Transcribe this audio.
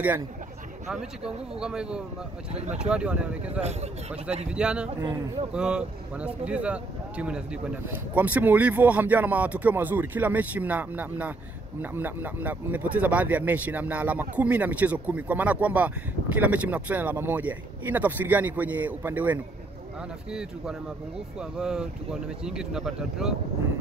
Gani? Mechi kwa nguvu kama hivyo, wachezaji machuadi wanaelekeza wachezaji vijana, kwa hiyo wanasikiliza, timu inazidi kwenda mbele. Kwa msimu ulivyo, hamjawa na matokeo mazuri, kila mechi mmepoteza baadhi ya mechi na mna alama 10 na michezo 10, kwa maana kwamba kila mechi mnakusanya alama moja. Hii ina tafsiri gani kwenye upande wenu? Nafikiri tulikuwa na mapungufu ambayo tulikuwa na mechi nyingi tunapata draw.